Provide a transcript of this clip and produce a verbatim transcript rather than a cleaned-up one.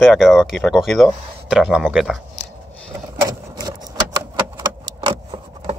Ha quedado aquí recogido tras la moqueta.